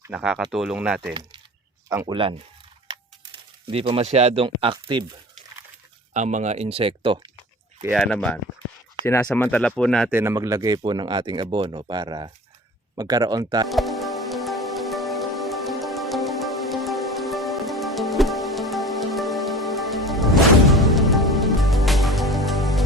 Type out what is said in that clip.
Nakakatulong natin ang ulan. Hindi pa masyadong active ang mga insekto. Kaya naman, sinasamantala po natin na maglagay po ng ating abono para magkaroon tayo.